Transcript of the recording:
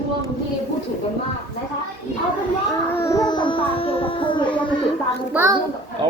ช่วงที่พูดถึงกันมากนะคะ เอาเป็นว่าเรื่องต่างๆเกี่ยวกับโควิดเราจะติดตามกันต่อเนื่องกับไทย